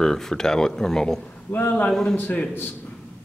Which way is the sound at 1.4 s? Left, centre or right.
Left.